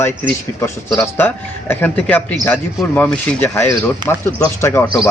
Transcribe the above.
প্রায় 30 ফিট প্রশস্ত রাস্তা। এখান থেকে আপনি গাজীপুর ময়মনসিংহ যে হাইওয়ে রোড, মাত্র 10 টাকা অটো।